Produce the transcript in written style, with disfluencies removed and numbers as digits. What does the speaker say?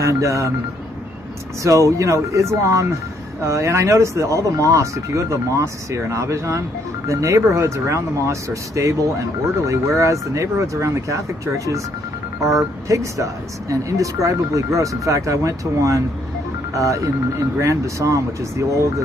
And so, you know, Islam, and I noticed that all the mosques, if you go to the mosques here in Abidjan, the neighborhoods around the mosques are stable and orderly, whereas the neighborhoods around the Catholic churches are pigsties and indescribably gross. In fact, I went to one in Grand Bassam, which is the